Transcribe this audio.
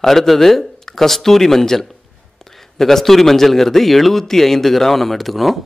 அடுத்தது கஸ்தூரி மஞ்சள். இந்த கஸ்தூரி மஞ்சள்ங்கிறது 75 கிராம் நம்ம எடுத்துக்கணும்.